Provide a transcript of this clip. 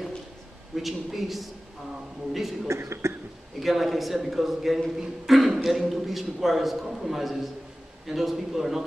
Reaching peace more difficult. Again, like I said, because getting to peace requires compromises, and those people are not.